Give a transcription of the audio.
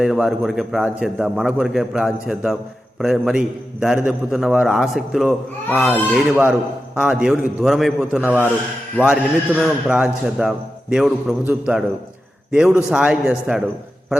వారి కొరకే ప్రార్థన చేద్దాం, మన కొరకే ప్రార్థన చేద్దాం. మరి దారి తప్పుతున్న వారు, ఆసక్తిలో లేనివారు, ఆ దేవుడికి దూరమైపోతున్న వారు, వారి నిమిత్తమే మనం ప్రార్థన చేద్దాం. దేవుడు కృప చూపుతాడు, దేవుడు సహాయం చేస్తాడు.